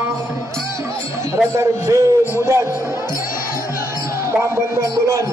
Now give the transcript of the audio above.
खरं तर बेमुदत काम बंद आंदोलन.